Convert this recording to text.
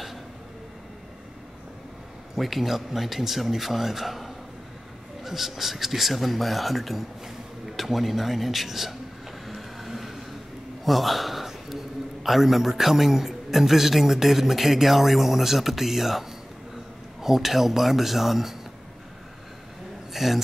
Waking Up, 1975. This is 67 by 129 inches. Well, I remember coming and visiting the David McKay Gallery when I was up at the Hotel Barbizon and